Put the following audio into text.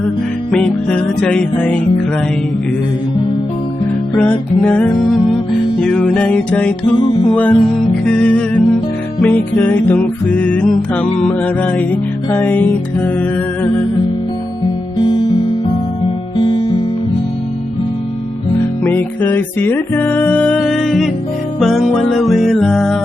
ไม่เพ้อใจให้ใครอื่น รักนั้นอยู่ในใจทุกวันคืน ไม่เคยต้องฝืนทำอะไรให้เธอ ไม่เคยเสียดายบางวันและเวลา